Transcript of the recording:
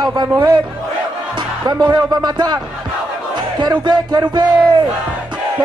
Vai morrer? Vai morrer ou vai matar? Quero ver, quero ver!